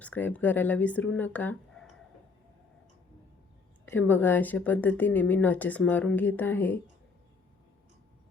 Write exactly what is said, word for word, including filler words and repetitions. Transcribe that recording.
Subscribe करायला विसरू नका. हे बघा, अशा पद्धतीने मी नॉचेस मारून घेत आहे.